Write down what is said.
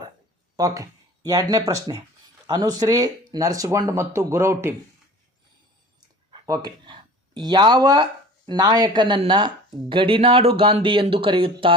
Okay, ಎರಡನೇ ಪ್ರಶ್ನೆ, ಅನುಶ್ರೀ ನರ್ಸ್ಗೊಂಡ್ ಮತ್ತು ಗುರವ್ ಟೀಮ್. ಓಕೆ, ಯಾವ ನಾಯಕನನ್ನು ಗಡಿನಾಡು ಗಾಂಧಿ ಎಂದು ಕರೆಯುತ್ತಾರೆ?